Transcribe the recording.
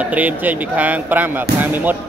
ត្រៀមចេញពីខាង5 ខាងមេមត់។